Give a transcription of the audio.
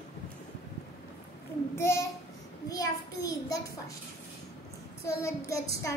We have to eat that first. So let's get started.